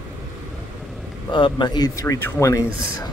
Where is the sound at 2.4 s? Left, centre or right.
Left.